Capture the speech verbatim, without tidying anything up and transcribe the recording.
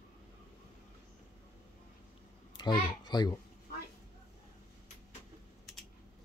最後、最後。はい。